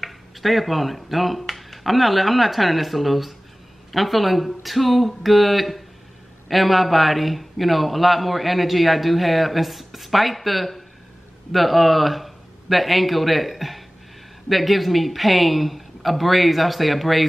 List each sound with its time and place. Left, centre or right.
0.0 s a man's voice: centre